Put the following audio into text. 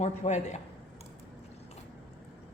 걸 배워야 돼요.